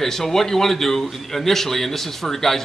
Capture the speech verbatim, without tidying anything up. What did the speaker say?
Okay, so what you want to do initially, and this is for the guys.